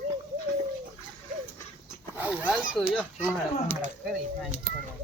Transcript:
આવું હાલતું જો, ધુમાડા ધુમાડા કરી સાંજ પડે.